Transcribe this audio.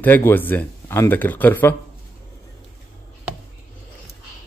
إنتاج وزان. عندك القرفة.